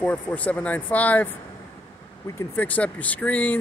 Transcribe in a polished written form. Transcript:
4795. We can fix up your screens.